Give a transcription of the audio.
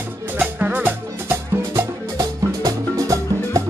En las charolas.